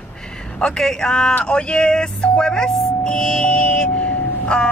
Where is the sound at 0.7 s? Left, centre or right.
Centre.